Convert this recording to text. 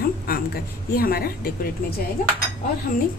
हम आम का, ये हमारा डेकोरेट में जाएगा। और हमने